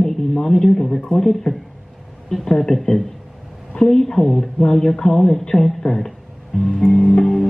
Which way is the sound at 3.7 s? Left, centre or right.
Centre.